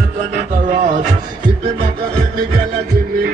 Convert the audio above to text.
On a garage. If me back a hurt me, girl, give me.